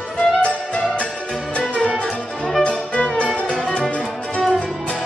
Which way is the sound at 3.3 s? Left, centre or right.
Left.